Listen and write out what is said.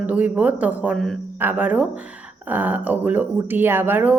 ধুইব তখন আবারও ওগুলো উঠিয়ে আবারও।